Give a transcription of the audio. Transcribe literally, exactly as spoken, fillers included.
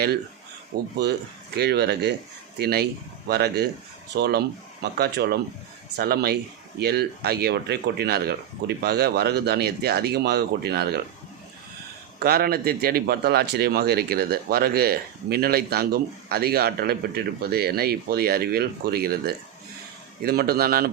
நெல், உப்பு, கேழ்வரகு, தினை, வரகு, சோளம், மக்காச்சோளம், சலமை, எள் ஆகியவற்றை கொட்டினார்கள். குறிப்பாக வரகு தானியத்தை அதிகமாக கொட்டினார்கள். காரணத்தை தேடி பார்த்தால் ஆச்சரியமாக இருக்கிறது. வரகு மின்னலை தாங்கும் அதிக ஆற்றலை பெற்றிருப்பது என இப்போதைய அறிவியல் கூறுகிறது. இது மட்டும்தானான்னு.